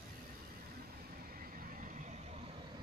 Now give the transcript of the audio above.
(no speech)